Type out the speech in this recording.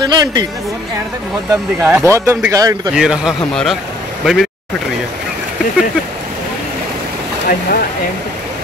ना आंटी, बहुत दम दिखाया, बहुत दम दिखाया आंटी। ये रहा हमारा भाई, मेरी फट रही है। हाँ।